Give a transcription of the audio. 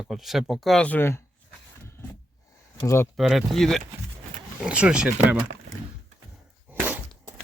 От все показую. Зад перед їде. Що ще треба?